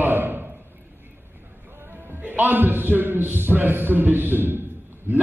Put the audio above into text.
Under certain stress condition.